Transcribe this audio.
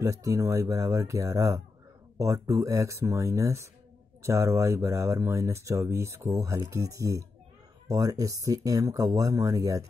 + 3y बराबर 11 और 2x - 4y बराबर -24 को हल कीजिए और इससे m का वह मान ज्ञात।